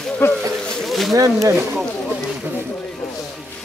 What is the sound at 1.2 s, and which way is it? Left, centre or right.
Speech, right.